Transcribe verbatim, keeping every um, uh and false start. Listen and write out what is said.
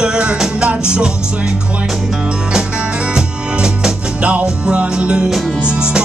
Dirt and our trucks ain't clean. The dog run loose.